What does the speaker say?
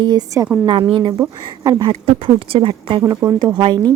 এসছে, এখন নামিয়ে নেব। আর ভাতটা ফুটছে, ভাতটা এখনও পর্যন্ত হয়নি।